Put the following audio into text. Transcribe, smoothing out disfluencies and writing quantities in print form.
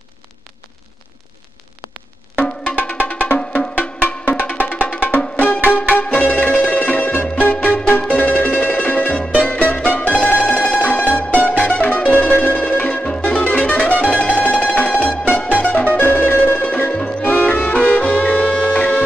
(no speech)